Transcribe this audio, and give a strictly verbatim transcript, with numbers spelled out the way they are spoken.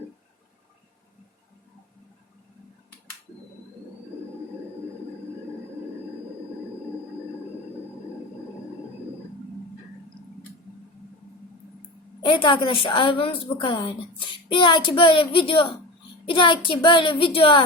Evet arkadaşlar, arabamız bu kadardı. Bir dahaki böyle video, bir dahaki böyle video.